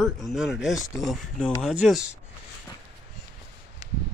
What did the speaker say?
Or none of that stuff. You know, I just.